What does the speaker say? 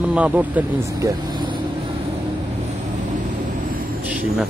من الناظور حتى الانزكان. هادشي ما.